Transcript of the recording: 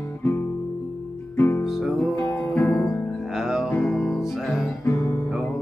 So how's that?